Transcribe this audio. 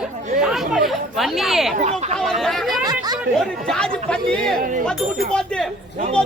வன்னி. ஒரு ஜாதி பண்ணி 10 குட்டி போட்டு 9.